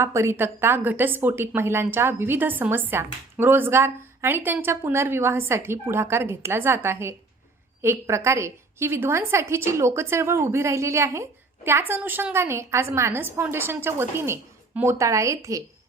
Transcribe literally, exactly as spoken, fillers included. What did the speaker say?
परित्यक्ता, घटस्फोटित महिलांच्या विविध समस्या, रोजगार आणि त्यांच्या पुनर्विवाहासाठी पुढाकार घेतला जात आहे. एक प्रकारे ही विधवांसाठीची लोकचळवळ उभी राहिलेली आहे. त्याच अनुषंगाने आज मानस फाउंडेशनच्या वतीने मोताळा येथे.